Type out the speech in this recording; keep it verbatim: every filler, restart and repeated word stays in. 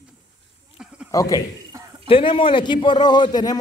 Ok. Tenemos el equipo rojo, tenemos...